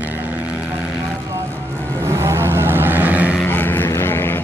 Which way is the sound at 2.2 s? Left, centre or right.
Right.